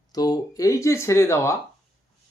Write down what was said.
তো এই যে ছেড়ে দেওয়া।